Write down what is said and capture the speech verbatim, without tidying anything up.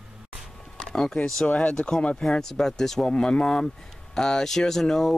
Okay, so I had to call my parents about this. Well, my mom, uh, she doesn't know.